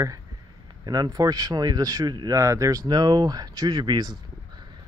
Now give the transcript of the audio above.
And unfortunately, there's no jujubes.